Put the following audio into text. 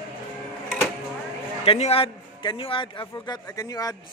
Can you add, I forgot, can you add